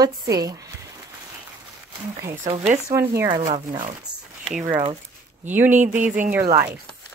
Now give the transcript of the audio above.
Let's see. Okay, so this one here, I love notes. She wrote, you need these in your life.